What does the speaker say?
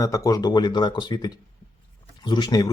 Також доволі далеко світить. Зручний в